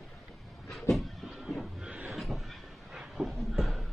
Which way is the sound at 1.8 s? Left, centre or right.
Centre.